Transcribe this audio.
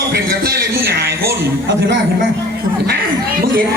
เป็นกระเทยเลยมึงอายคน เอาขึ้นมาขึ้นมา มึงเห็น